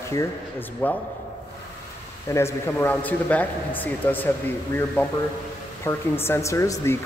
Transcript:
Here as well. And as we come around to the back, you can see it does have the rear bumper parking sensors, the